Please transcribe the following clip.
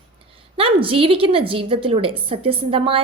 നാം ജീവിക്കുന്ന ജീവിതത്തിലൂടെ സത്യസന്ധമായ